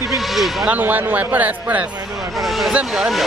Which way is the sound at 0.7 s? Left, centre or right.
Right.